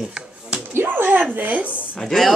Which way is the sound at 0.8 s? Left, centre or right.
Right.